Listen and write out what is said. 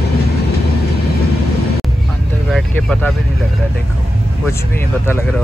अंदर बैठ के पता भी नहीं लग रहा है, देखो कुछ भी नहीं पता लग रहा।